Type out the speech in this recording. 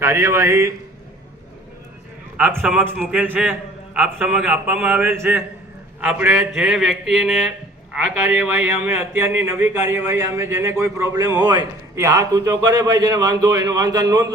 કાર્યવાહી આપ સમક્ષ મૂકેલ છે, આપ સમક્ષ આપવામાં આવેલ છે. આપણે જે વ્યક્તિને આ કાર્યવાહી અમે અત્યારની નવી કાર્યવાહી અમે જેને કોઈ પ્રોબ્લેમ હોય એ હાથ ઊંચો કરે ભાઈ, જેને વાંધો હોય એનો વાંધા નોંધ.